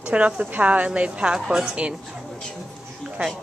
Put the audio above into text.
Turn off the power and leave power cords in. Okay.